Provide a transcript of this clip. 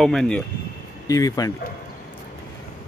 Manure EV Bandi.